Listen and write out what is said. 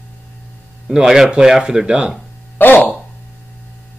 No, I got to play after they're done. Oh.